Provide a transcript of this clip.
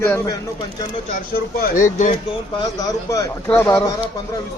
92, 95, 400 रुपये. एक, दोन. एक, दोन, 5, 10 रुपये. 11, 12. 12, 15, 20.